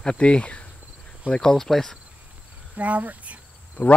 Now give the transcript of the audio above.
At the, what do they call this place? Roberts. The